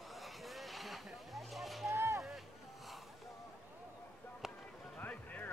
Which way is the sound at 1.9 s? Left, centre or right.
Right.